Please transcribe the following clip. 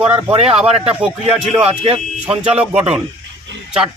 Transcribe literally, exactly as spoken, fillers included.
করার পরে আবার একটা প্রক্রিয়া ছিল আজকে সঞ্চালক গঠন। চার।